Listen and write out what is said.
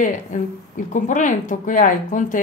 Il comportamento che hai con te.